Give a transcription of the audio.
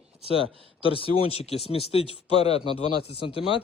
Це торсіончики смістить вперед на 12 см.